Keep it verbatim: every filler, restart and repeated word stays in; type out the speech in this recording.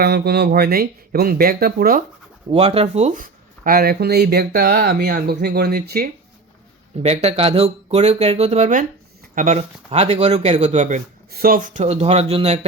হারানোর কোনো ভয় নেই এবং ব্যাগটা পুরো ওয়াটারপ্রুফ। আর এখন এই ব্যাগটা আমি আনবক্সিং করে নিচ্ছি। ব্যাগটা কাঁধেও করেও ক্যারি করতে পারবেন, আবার হাতে করেও ক্যারি করতে পারবেন। সফট ধরার জন্য একটা।